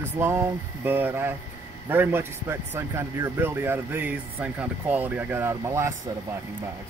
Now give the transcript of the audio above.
As long, but I very much expect the same kind of durability out of these, the same kind of quality I got out of my last set of Viking bags.